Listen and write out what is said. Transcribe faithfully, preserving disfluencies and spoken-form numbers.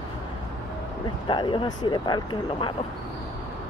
Estadios así de parques es lo malo.